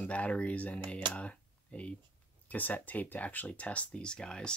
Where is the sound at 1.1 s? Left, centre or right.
Centre.